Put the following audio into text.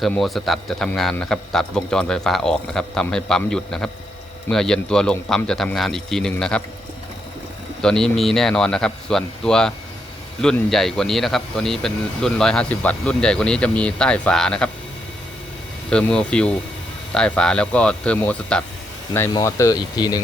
เทอร์โมสตัตจะทำงานนะครับ ตัดวงจรไฟฟ้าออกนะครับทำให้ปั๊มหยุดนะครับ เมื่อเย็นตัวลงปั๊มจะทำงานอีกทีหนึ่งนะครับ ตัวนี้มีแน่นอนนะครับ ส่วนตัว รุ่นใหญ่กว่านี้นะครับ ตัวนี้เป็นรุ่น 150 วัตต์ รุ่นใหญ่กว่านี้จะมีใต้ฝานะครับ เทอร์โมฟิวส์ใต้ฝาแล้วก็เทอร์โมสตัตในมอเตอร์อีกทีหนึ่ง